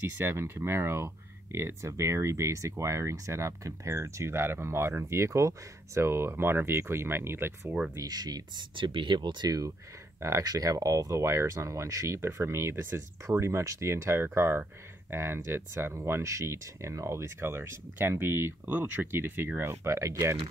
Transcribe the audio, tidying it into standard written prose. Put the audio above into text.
67 Camaro, it's a very basic wiring setup compared to that of a modern vehicle. So a modern vehicle, you might need like 4 of these sheets to be able to actually have all of the wires on one sheet. But for me, this is pretty much the entire car, and it's on one sheet in all these colors. It can be a little tricky to figure out, but again,